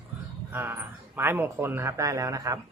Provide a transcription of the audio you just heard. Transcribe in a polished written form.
ไม้มงคลนะครับได้แล้วนะครับ